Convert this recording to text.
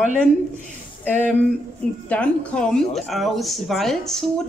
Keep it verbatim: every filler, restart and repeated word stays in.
Wollen. Ähm, dann kommt aus Waldshut.